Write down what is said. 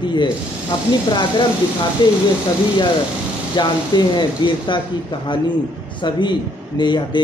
है। अपनी पराक्रम दिखाते हुए सभी यह जानते हैं, वीरता की कहानी सभी ने यह।